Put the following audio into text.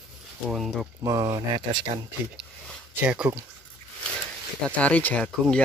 Untuk meneteskan di jagung. Kita cari jagung.